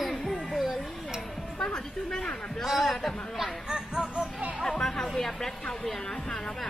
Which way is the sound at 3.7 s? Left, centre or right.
Centre.